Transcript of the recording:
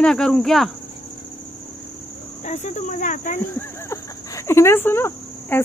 ना करूं क्या? ऐसे तो मजा आता नहीं। इन्हें सुनो।